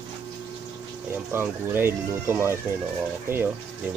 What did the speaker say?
Ayan pa ang gulay, luluto mga Ismail. Okay oh, di ba?